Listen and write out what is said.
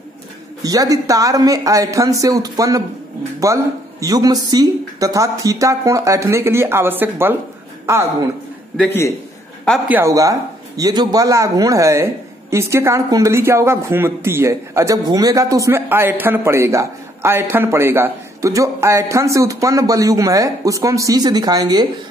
यदि तार में ऐंठन से उत्पन्न बल युग्म सी तथा थीटा कोण ऐंठने के लिए आवश्यक बल आघूर्ण। देखिए अब क्या होगा, ये जो बल आघूर्ण है इसके कारण कुंडली क्या होगा, घूमती है, और जब घूमेगा तो उसमें ऐंठन पड़ेगा, ऐंठन पड़ेगा। तो जो ऐंठन से उत्पन्न बल युग्म है उसको हम सी से दिखाएंगे।